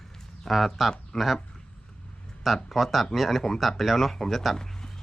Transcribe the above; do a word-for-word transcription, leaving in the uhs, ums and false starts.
อ่าตัดนะครับ ตัดพอตัดนี้อันนี้ผมตัดไปแล้วเนาะผมจะตัด